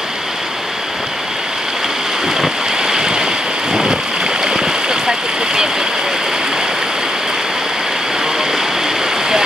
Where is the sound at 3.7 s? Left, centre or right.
Centre.